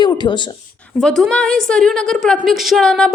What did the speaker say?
ઉઠ્યો છે. વધુમાં અહીં સરયુનગર પ્રાથમિક શાળાના.